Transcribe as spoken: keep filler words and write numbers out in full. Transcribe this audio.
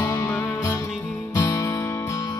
Murder me.